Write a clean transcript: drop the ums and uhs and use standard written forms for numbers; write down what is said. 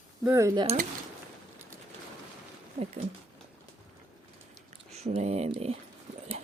Böyle. Bakın. Şuraya değil. Böyle.